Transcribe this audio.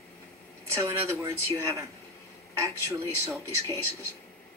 So in other words, you haven't actually solved these cases?